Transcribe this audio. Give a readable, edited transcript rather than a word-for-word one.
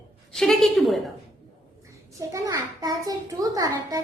সেটা কি একটু বলে দাও। সেখানে একটা আছে ট্রুথ আর একটা।